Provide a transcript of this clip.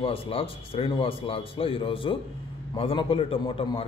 శ్రీనివాస్ లాగ్స్లో ఈరోజు Madanapalle tomato market.